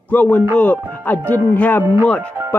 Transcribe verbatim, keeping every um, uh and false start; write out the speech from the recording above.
Growing up, I didn't have much, but